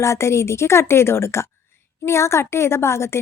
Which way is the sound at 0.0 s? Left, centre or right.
Left.